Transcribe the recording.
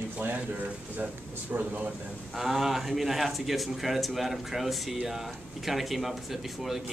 You planned, or was that a spur of the moment thing? I mean, I have to give some credit to Adam Kraus. He kind of came up with it before the game.